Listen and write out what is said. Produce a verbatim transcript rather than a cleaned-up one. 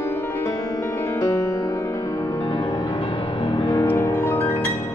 (no speech)